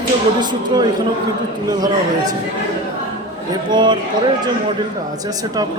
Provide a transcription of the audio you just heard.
গতিসূত্র এখানেও কিন্তু তুলে ধরা হয়েছে। এরপর পরের যে মডেলটা আছে সেটা।